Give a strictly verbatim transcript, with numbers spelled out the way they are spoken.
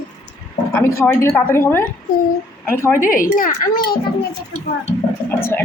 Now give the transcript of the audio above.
আমি খাওয়াই দিলে তাড়াতাড়ি হবে? আমি খাওয়াই দিই? না, আমি এখানে দেখাবো। আচ্ছা।